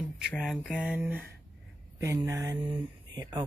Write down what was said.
Dragon Benan.